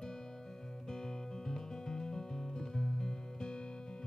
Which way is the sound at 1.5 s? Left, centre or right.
Centre.